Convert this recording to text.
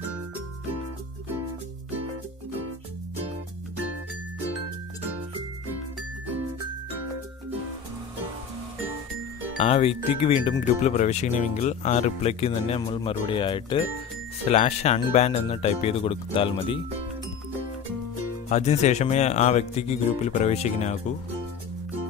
ആ വ്യക്തിക്ക് വീണ്ടും ഗ്രൂപ്പിൽ പ്രവേശിക്കണമെങ്കിൽ ആ റിപ്ലൈക്ക് തന്നെ നമ്മൾ മറുപടിയായിട്ട് /unban എന്ന് ടൈപ്പ് ചെയ്ത് കൊടുത്താൽ മതി. അതിനുശേഷമേ ആ വ്യക്തിക്ക് ഗ്രൂപ്പിൽ പ്രവേശിക്കാനാകൂ.